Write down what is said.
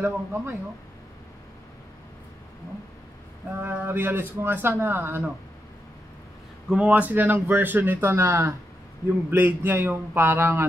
Dalawang kamay, oh. Realize ko nga sana, ano, gumawa sila ng version nito na yung blade niya yung parang